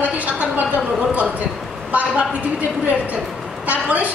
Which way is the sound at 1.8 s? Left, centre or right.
Right.